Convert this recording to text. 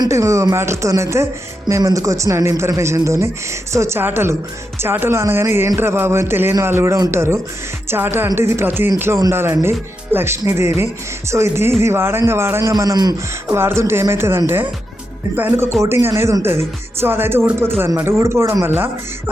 మ్యాటర్తోనైతే మేము ముందుకు వచ్చినండి ఇన్ఫర్మేషన్తోని. సో చాటలు అనగానే ఏంట్రా బాబు అని తెలియని వాళ్ళు కూడా ఉంటారు. చాట అంటే ఇది ప్రతి ఇంట్లో ఉండాలండి, లక్ష్మీదేవి. సో ఇది వాడంగా వాడంగా మనం వాడుతుంటే ఏమవుతుందంటే పైన ఒక కోటింగ్ అనేది ఉంటుంది. సో అదైతే ఊడిపోతుంది అనమాట. ఊడిపోవడం వల్ల.